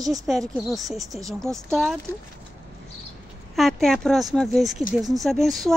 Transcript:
Espero que vocês tenham gostado. Até a próxima vez, que Deus nos abençoe.